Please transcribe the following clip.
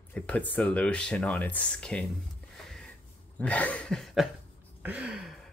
It puts the lotion on its skin.